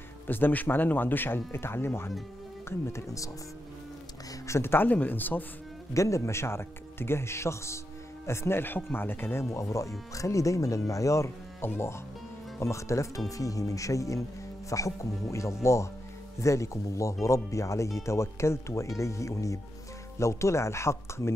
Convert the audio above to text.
بس ده مش معناه إنه ما عندوش علم، اتعلموا عني. قمة الإنصاف. عشان تتعلم الإنصاف جنب مشاعرك تجاه الشخص أثناء الحكم على كلامه أو رأيه، خلي دايما المعيار الله، وما اختلفتم فيه من شيء فحكمه إلى الله، ذلكم الله ربي عليه توكلت وإليه أنيب. لو طلع الحق من